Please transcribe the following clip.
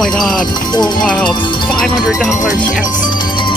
My God, 4 wild, $500, yes.